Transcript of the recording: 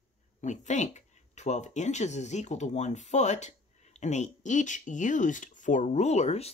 We think 12 inches is equal to 1 foot, and they each used 4 rulers.